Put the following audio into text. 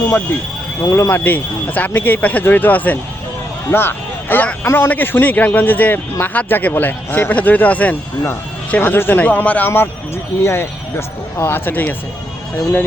মাড্ডি। মঙ্গল মাড্ডি। আচ্ছা, আপনি কি এই পেশায় জড়িত আছেন? না। এই আমরা অনেকে শুনি গ্রামগঞ্জে যে মাহাত যাকে বলে, সেই পেশায় জড়িত আছেন? না। সে পেশায় জড়িত নাই? শুধু আমার আমার নিয়ে ব্যস্ত। ও আচ্ছা, ঠিক আছে। উনি।